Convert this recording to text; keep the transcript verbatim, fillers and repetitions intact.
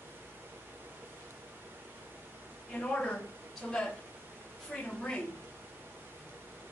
In order to let freedom ring.